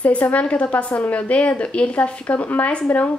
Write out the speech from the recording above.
Vocês estão vendo que eu tô passando meu dedo e ele tá ficando mais branco.